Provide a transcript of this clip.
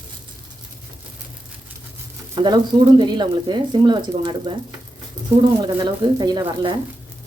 அந்தளவுக்கு சூடும் தெரியல உங்களுக்கு. சிம்மில் வச்சுக்கோங்க அடுப்பை. சூடும் உங்களுக்கு அந்தளவுக்கு கையில் வரல.